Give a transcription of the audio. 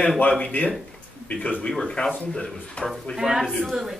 Why we did? Because we were counseled that it was perfectly fine to do. Absolutely.